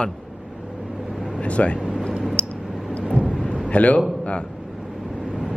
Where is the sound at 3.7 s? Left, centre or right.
Left.